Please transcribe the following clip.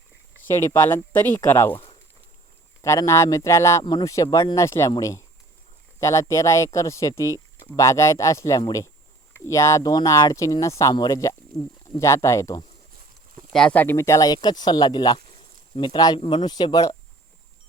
शेळीपालन तरीही करावं. कारण हा मित्राला मनुष्यबळ नसल्यामुळे, त्याला 13 एकर शेती बागायत असल्यामुळे या दोन अडचणींना सामोरे जात आहे तो. त्यासाठी मी त्याला एकच सल्ला दिला, मित्रा, मनुष्यबळ.